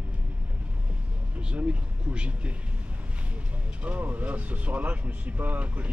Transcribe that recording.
Jamais cogité. Oh là, ce soir-là, je me suis pas cogité.